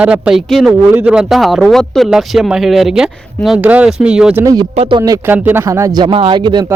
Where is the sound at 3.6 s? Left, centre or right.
Centre.